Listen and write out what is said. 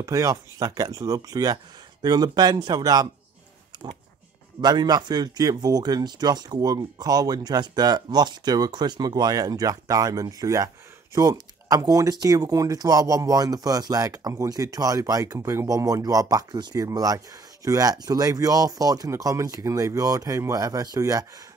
The playoffs that gets us up. So yeah, then on the bench I would have Remy Matthews, Jake Vokins, Josh Gordon, Carl Winchester, Ross Stewart, Chris Maguire and Jack Diamond. So yeah, so I'm going to see we're going to draw 1-1 in the first leg. I'm going to see Charlie Bryant can bring a 1-1 draw back to the Stadium of Light. So yeah, so leave your thoughts in the comments. You can leave your team, whatever. So yeah.